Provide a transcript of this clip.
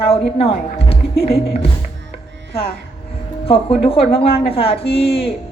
นิดหน่อย ค่ะ ขอบคุณทุกคนมาก ๆ นะคะที่